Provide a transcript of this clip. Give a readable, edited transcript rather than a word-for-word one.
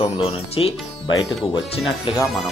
నుంచి బయటకు వచ్చినట్లుగా మనం.